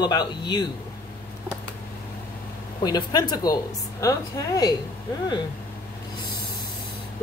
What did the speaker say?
About you. Queen of Pentacles. Okay.